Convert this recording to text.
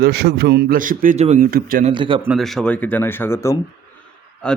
দর্শক, ভ্রমণবিলাসী পেজ এবং YouTube channel থেকে আপনাদের সবাইকে জানাই স্বাগতম। আজ